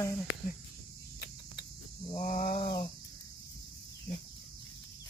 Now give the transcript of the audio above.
នេះ វ៉ាវ។ នេះ។